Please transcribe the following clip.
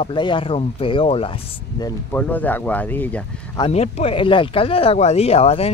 Playa Rompeolas del pueblo de Aguadilla. A mí el alcalde de Aguadilla va a tener